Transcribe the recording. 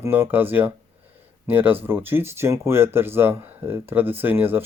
Okazja nieraz wrócić. Dziękuję też tradycyjnie za